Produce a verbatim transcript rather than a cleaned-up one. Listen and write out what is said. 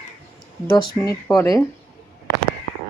দশ মিনিট পরে।